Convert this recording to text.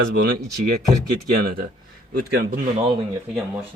Buni ichiga kirib ketgan edi. O'tgan bundan oldingi qilgan mashina.